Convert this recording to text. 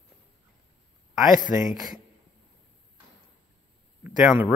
I think down the